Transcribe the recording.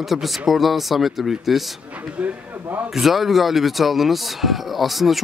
Tepe Spor'dan Samet'le birlikteyiz. Güzel bir galibiyet aldınız. Aslında çok